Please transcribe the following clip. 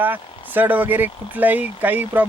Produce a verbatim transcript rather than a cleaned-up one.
सड वगैरे कुठलाही काही प्रॉब्लेम.